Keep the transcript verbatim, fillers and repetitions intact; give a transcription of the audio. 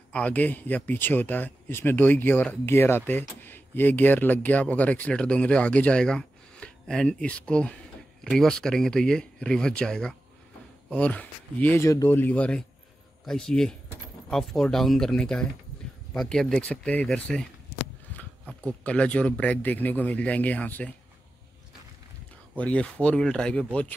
आगे या पीछे होता है। इसमें दो ही गियर गियर आते हैं। ये गियर लग गया, आप अगर एक्सीलेटर दोगे तो आगे जाएगा एंड इसको रिवर्स करेंगे तो ये रिवर्स जाएगा। और ये जो दो लीवर है गाइस, ये अप और डाउन करने का है। बाकी आप देख सकते हैं इधर से आपको क्लच और ब्रेक देखने को मिल जाएंगे यहाँ से। और ये four wheel drive है, बहुत।